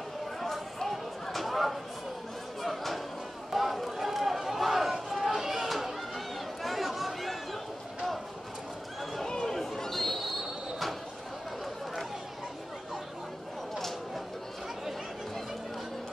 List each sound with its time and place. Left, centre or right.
0.7 s a sound: centre
3.5 s run: centre
5.7 s chatter: centre
9.3 s chatter: centre
9.8 s basketball bounce: centre
13.7 s a sound: centre